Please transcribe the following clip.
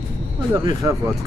هذا غير خافوا.